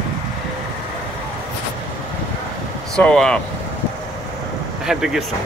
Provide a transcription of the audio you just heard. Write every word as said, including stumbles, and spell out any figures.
So, uh, I had to get some.